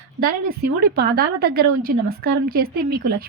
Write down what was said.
దానిని శివుడి పాదాల దగ్గర ఉంచి నమస్కారం చేస్తే మీకు లక్ష్మీ.